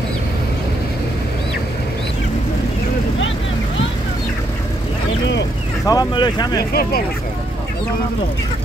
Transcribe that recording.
Salam aleyküm.